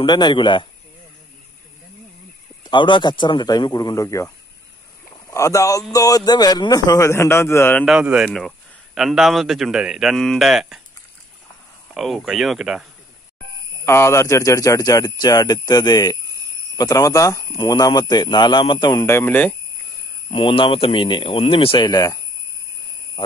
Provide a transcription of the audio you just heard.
ചുണ്ടനായിരിക്കൂലേ? അവിടെ ആ കച്ചറുണ്ട്, ടൈമിൽ കൊടുക്കണ്ടോക്കിയോ? അതാ ഇത് വരുന്നു. രണ്ടാമത്തേതായിരുന്നു. രണ്ടാമത്തെ ചുണ്ടന് രണ്ട്. ഓ കയ്യ നോക്കട്ടാ. ആ അത് അടിച്ചടിച്ചടിച്ചടിച്ച് അടിച്ച അടുത്തത്. ഇപ്പൊ എത്രാമത്താ? മൂന്നാമത്തെ. നാലാമത്തെ ഉണ്ടമിലെ മൂന്നാമത്തെ മീന്. ഒന്ന് മിസ്സായില്ലേ?